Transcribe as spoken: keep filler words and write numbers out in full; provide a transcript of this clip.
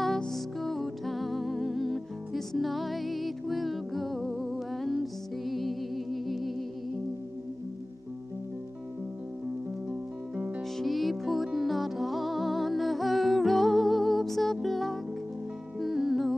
Glasgow town, this night we'll go and see. She put not on her robes of black, no.